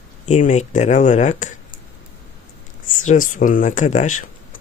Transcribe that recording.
ilmekler alarak sıra sonuna kadar.